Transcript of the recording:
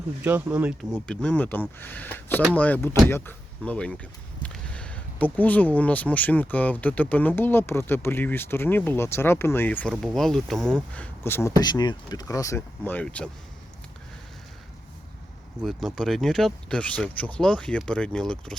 Вдягнений, тому під ними там все має бути як новеньке. По кузову у нас машинка в ДТП не була, проте по лівій стороні була царапина, її фарбували, тому косметичні підкраси маються. Вид на передній ряд, теж все в чохлах, є передній.